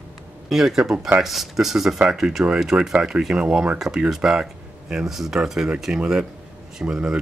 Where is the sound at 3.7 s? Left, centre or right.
Centre.